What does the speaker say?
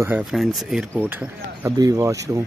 है friends airport है। अभी वॉशरूम।